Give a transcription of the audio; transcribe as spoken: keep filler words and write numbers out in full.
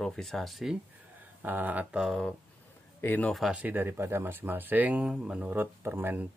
Improvisasi uh, atau inovasi daripada masing-masing menurut Permen.